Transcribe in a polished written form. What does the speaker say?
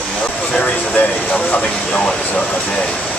Ferries a day, coming and going a day.